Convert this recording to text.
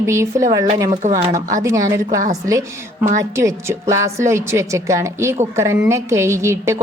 ബീഫിലെ വെള്ളം നമുക്ക് വേണം. അത് ഞാനൊരു ഗ്ലാസ്സിൽ മാറ്റി വെച്ചു, ഗ്ലാസ്സിൽ ഒഴിച്ച് വെച്ചേക്കാണ്. ഈ കുക്കർ തന്നെ കഴുകിയിട്ട്.